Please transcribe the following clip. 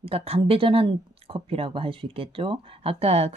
그러니까 강배전한 커피라고 할 수 있겠죠. 아까